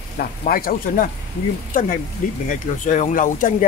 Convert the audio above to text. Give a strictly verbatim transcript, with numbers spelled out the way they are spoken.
嗱，買手信啦，要真係列明係上流真嘅。